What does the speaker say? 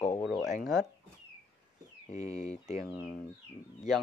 Cộ đồ ăn hết. Thì tiền dân.